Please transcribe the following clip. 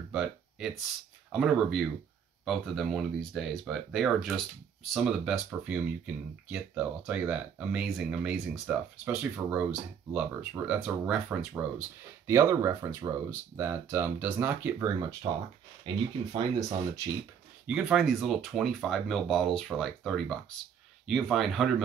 But I'm going to review both of them one of these days, but they are just some of the best perfume you can get, though. I'll tell you that. Amazing, amazing stuff, especially for rose lovers. That's a reference rose. The other reference rose that does not get very much talk, and you can find this on the cheap. You can find these little 25 ml bottles for like 30 bucks. You can find 100